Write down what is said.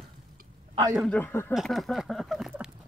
I am the.